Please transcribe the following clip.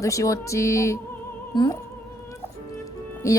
씌웠지. 응? 이